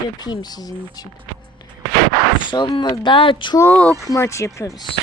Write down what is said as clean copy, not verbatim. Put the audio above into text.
Yapayım sizin için. Sonra daha çok maç yaparız.